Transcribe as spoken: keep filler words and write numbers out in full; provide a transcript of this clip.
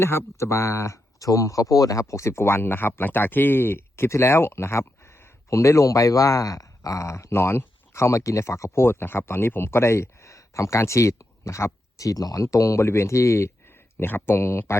นะครับจะมาชมข้าวโพดนะครับหกสิบกว่าวันนะครับ หลังจากที่คลิปที่แล้วนะครับ ผมได้ลงไปว่าอ่าหนอนเข้ามากินในฝักข้าวโพดนะครับ ตอนนี้ผมก็ได้ทำการฉีดนะครับ ฉีดหนอนตรงบริเวณที่ นี่ครับตรงปลาย